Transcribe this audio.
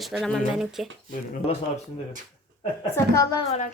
Hemen benimki. Buyurun. Allah abisini de ver. Sakallar var.